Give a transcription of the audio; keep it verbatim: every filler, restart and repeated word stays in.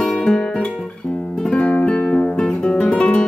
(no speech)